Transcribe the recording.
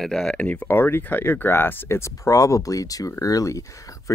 And you've already cut your grass, it's probably too early for